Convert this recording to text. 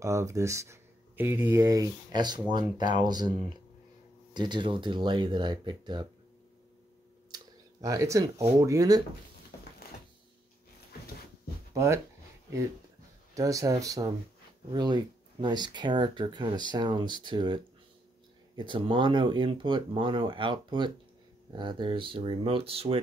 Of this ADA S1000 digital delay that I picked up. It's an old unit, but it does have some really nice character kind of sounds to it. It's a mono input, mono output. There's a remote switch.